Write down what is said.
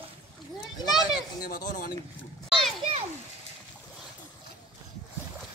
Ngapa kakkang matonong aning.